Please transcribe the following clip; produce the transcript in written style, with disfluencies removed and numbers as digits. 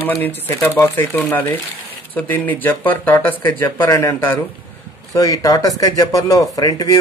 సంబంధించి setup box అయితే ఉన్నది. సో దీన్ని జప్పర్, టాటా స్కై జప్పర్ అని అంటారు. సో ఈ టాటా స్కై జప్పర్లో ఫ్రంట్ వ్యూ.